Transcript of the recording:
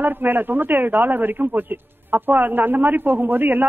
மேல $97 வரைக்கும் போச்சு. அப்போ அந்த மாதிரி போகும்போது எல்லா